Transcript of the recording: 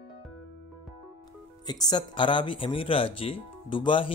එක්සත් අරාබි එමීර් රාජ්‍යයේ ඩුබායි.